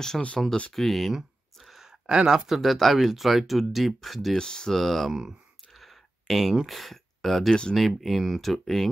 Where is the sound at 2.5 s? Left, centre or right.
Centre.